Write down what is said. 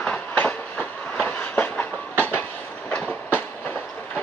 (no speech)